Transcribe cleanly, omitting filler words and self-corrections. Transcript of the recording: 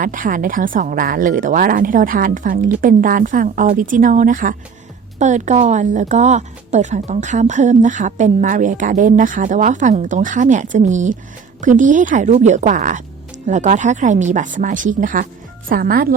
ารถทานได้ทั้งสองร้านเลย แต่ว่าร้านที่เราทานฝั่งนี้เป็นร้านฝั่ง original นะคะ เปิดก่อนแล้วก็เปิดฝั่งตรงข้ามเพิ่มนะคะ เป็น Maria Garden นะคะ แต่ว่าฝั่งตรงข้ามเนี่ยจะมีพื้นที่ให้ถ่ายรูปเยอะกว่า แล้วก็ถ้าใครมีบัตรสมาชิกนะคะ สามารถ